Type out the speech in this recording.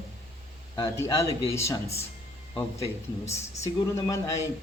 The allegations of fake news. Siguro naman ay